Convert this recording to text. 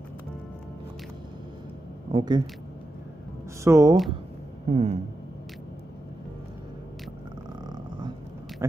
Okay, so I